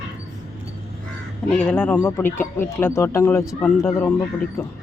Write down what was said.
எனக்கு இதெல்லாம் ரொம்ப பிடிக்கும். வீட்டில் தோட்டங்கள் வச்சு பண்ணுறது ரொம்ப பிடிக்கும்.